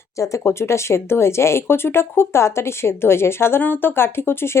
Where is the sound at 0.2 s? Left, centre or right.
Left.